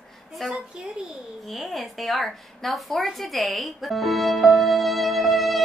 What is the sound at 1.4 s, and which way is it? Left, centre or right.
A woman's voice, centre.